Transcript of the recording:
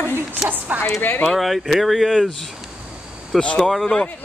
Just fine. Are you ready? All right, here he is to start it off.